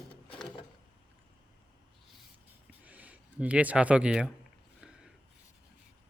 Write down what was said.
이게 자석이에요.